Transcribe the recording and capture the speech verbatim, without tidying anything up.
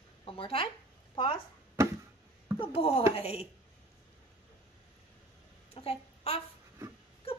One more time. Pause. Good boy. Okay, off. Good.